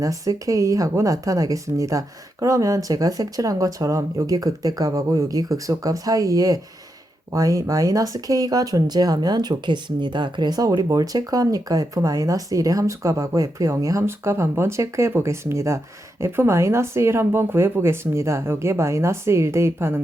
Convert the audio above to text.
K 하고 나타나겠습니다. 그러면 제가 색칠한 것처럼 여기 극대값하고 여기 극소값 사이에 y-k가 존재하면 좋겠습니다. 그래서 우리 뭘 체크합니까? f-1의 함수값하고 f0의 함수값 한번 체크해 보겠습니다. f-1 한번 구해 보겠습니다. 여기에 마이너스 1 대입하는